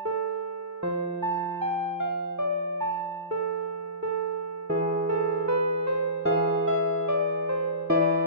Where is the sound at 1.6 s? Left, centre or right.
Right.